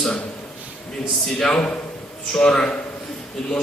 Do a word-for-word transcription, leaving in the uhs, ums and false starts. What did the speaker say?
Він зціляв вчора, Він може.